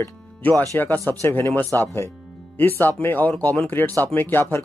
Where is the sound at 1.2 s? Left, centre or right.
Left.